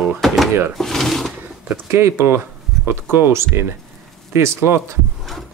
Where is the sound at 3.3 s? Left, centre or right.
Right.